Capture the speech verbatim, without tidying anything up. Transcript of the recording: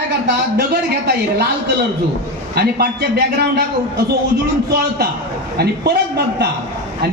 काय करता, दगड घेता एक लाल कलरचो आणि पाठच्या बॅकग्राऊंडाक असो उजळून चोळता आणि परत बघता. आणि.